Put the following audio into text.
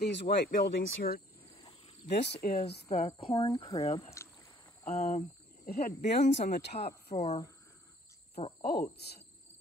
These white buildings here. This is the corncrib. It had bins on the top for oats.